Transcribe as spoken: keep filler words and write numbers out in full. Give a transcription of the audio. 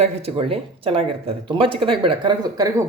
ಹೆಚ್ಚಿಕೊಳ್ಳಿ, ಚೆನ್ನಾಗಿರ್ತದೆ. ತುಂಬ ಚಿಕ್ಕದಾಗಿ ಬೇಡ, ಕರಗ ಕರಗಿ ಹೋಗಿ.